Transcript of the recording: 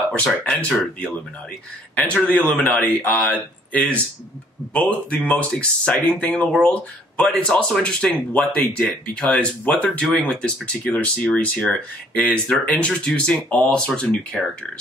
Or sorry, Enter the Illuminati. Enter the Illuminati is both the most exciting thing in the world, but it's also interesting what they did, because what they're doing with this particular series here is they're introducing all sorts of new characters.